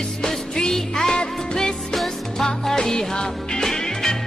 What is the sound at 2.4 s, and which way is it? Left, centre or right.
Music, centre.